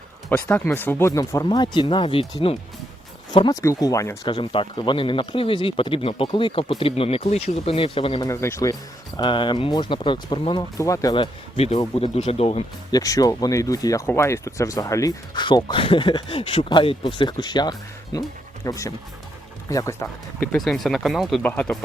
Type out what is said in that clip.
Ось так ми в свободному форматі навіть, ну, формат спілкування, скажімо так. Вони не на привязі, потрібно покликав, потрібно не кличу, зупинився, вони мене знайшли. Можна проекспериментувати, але відео буде дуже довгим. Якщо вони йдуть і я ховаюсь, то це взагалі шок. Шукають по всіх кущах. Ну, в общем, якось так. Підписуємося на канал, тут багато.